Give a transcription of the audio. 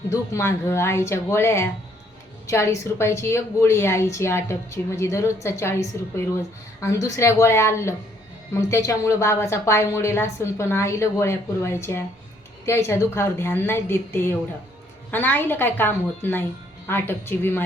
दुख मागं आईच्या गोळ्या 40 रुपयाची एक गोळी आहे आईची आटपची, म्हणजे दररोजचा 40 रुपये रोज. आणि दुसऱ्या गोळ्या आणलं मग त्याच्यामुळं बाबाचा पाय मोडेल असून पण आईला गोळ्या पुरवायच्या. त्याच्या दुखावर ध्यान नाही देत ते एवढं. आणि आईला काय काम होत नाही, आटकची बिमारी.